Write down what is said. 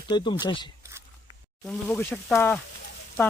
तुमच्याशी. तुम्ही बघू शकता.